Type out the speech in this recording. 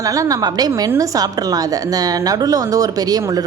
அதனால் நம்ம அப்படியே மென்று சாப்பிட்றலாம். அதை இந்த நடுவில் வந்து ஒரு பெரிய முள்.